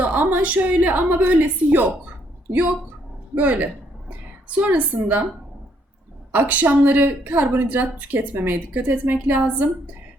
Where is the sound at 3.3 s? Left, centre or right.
Right.